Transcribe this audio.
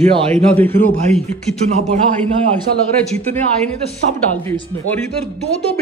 ये आईना देख रहे हो भाई, ये कितना बड़ा आईना है, ऐसा लग रहा है जितने आईने थे सब डाल दिए इसमें। और इधर दो दो।